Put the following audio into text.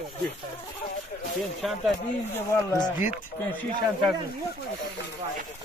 Ben çanta deyince vallahi. Kız git. Ben şey çantası.